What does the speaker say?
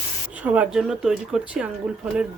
সবার জন্য তৈরি করছি আঙ্গুল ফলের।